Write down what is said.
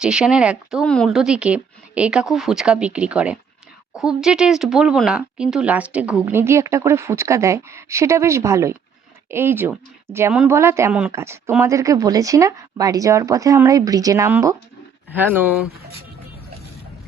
স্টেশনের একদম উল্টো দিকে এই কাকু ফুচকা বিক্রি করে। খুব যে টেস্ট বলবো না, কিন্তু লাস্টে ঘুগনি দিয়ে একটা করে ফুচকা দেয়, সেটা বেশ ভালোই। এই যো, যেমন বলা তেমন কাজ। তোমাদেরকে বলেছি না বাড়ি যাওয়ার পথে আমরা এই ব্রিজে নামবো। হ্যাঁ।